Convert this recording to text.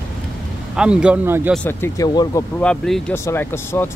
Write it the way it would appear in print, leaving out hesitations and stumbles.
I'm gonna just take a walk, probably just like a short.